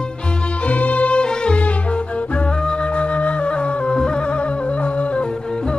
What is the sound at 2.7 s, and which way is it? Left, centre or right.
Music, left.